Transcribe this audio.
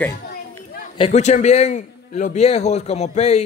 Escuchen bien los viejos como Pei.